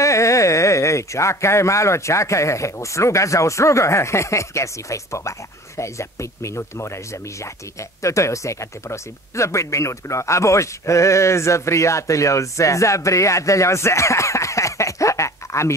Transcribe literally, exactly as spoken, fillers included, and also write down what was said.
Ej, ej, čakaj malo, čakaj, usluga za uslugo, ker si fejst povaja. Za pet minut moraš zamižati. To, to je vse, kar te prosim. Za pet minut, no, a boš? E, za prijatelja vse. Za prijatelja vse. A mi